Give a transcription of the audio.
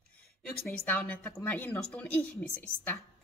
Yksi niistä on, että kun mä innostun ihmisistä.